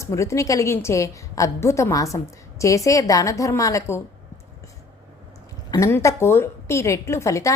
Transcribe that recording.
స్మృతిని కలిగించే అద్భుత మాసం. చేసే దాన ధర్మాలకు అనంత కోటి రెట్లు ఫలితాన్ని.